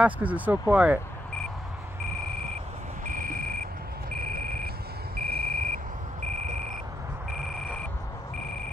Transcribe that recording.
Because it's so quiet.